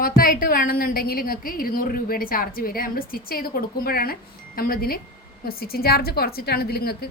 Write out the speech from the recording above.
ക്ലോത്തായിട്ട് വേണമെന്നുണ്ടെങ്കിൽ നിങ്ങൾക്ക് 200 രൂപയുടെ ചാർജ് വരിക. നമ്മൾ സ്റ്റിച്ച് ചെയ്ത് കൊടുക്കുമ്പോഴാണ് നമ്മളിതിന് സ്റ്റിച്ചിങ് ചാർജ് കുറച്ചിട്ടാണ് ഇതിൽ നിങ്ങൾക്ക്.